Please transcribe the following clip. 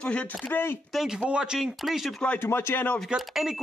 Was it today. Thank you for watching. Please subscribe to my channel if you got any